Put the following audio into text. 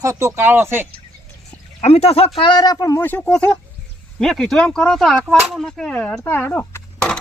તો કાળો છે. અમે તો છો કાળા રહ્યા, પણ હું શું કહું છું, મેં કીધું એમ કરો તો હાંકવા આવો, ન કે હડતા હેડો.